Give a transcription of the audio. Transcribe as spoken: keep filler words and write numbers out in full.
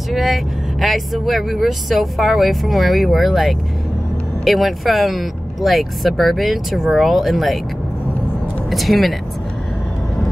Yesterday, and I swear we were so far away from where we were, like it went from like suburban to rural in like two minutes.